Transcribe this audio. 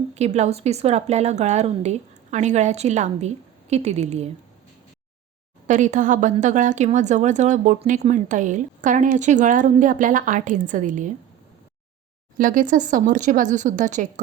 की ब्लाऊज पीसवर आपल्याला गळा रुंदी आणि गळ्याची लांबी किती दिली आहे. तर इथं हा बंद गळा किंवा जवळजवळ बोटनेक म्हणता येईल, कारण याची गळा रुंदी आपल्याला 8 इंच दिली आहे. लगेचच समोरची बाजूसुद्धा चेक.